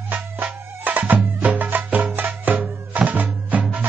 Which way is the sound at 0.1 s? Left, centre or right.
Right.